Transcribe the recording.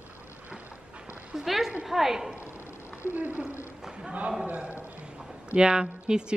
Because there's the pipe. Yeah, he's too